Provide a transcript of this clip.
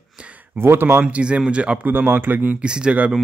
वो तमाम चीज़ें मुझे up to the mark लगी। किसी जगह पे।